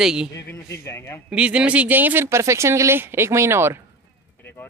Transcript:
20 दिन में सीख जाएंगे हम। 20 दिन में सीख जाएंगे, फिर परफेक्शन के लिए एक महीना और।